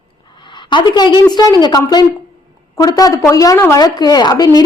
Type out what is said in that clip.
அதுக்கு அகேன்ஸ்டா நீங்க கம்ப்ளைண்ட் கொடுத்தா அது பொய்யான வழக்கு அப்படின்னு.